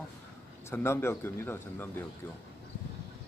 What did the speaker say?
전남대학교입니다. 전남대학교.